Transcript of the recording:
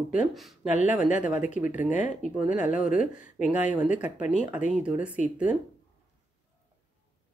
போட்டு நல்லா வந்து அதை வதக்கி விட்டுருங்க. இப்போ வந்து நல்லா ஒரு வெங்காயம் வந்து கட் பண்ணி அதையும் இதோடு சேர்த்து.